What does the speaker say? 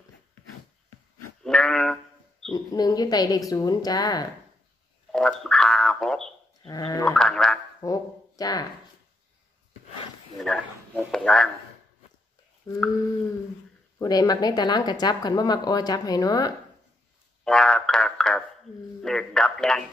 1 1 อยู่ใต้เลข 0 จ้า ครับ 5 6 อยู่ข้างล่าง 6 จ้า นี่แหละ ในตาราง ผู้ใดมักในตารางก็จับ คันบ่มัก อ.จับให้เนาะ ครับ ครับ ครับ เลขดับล่าง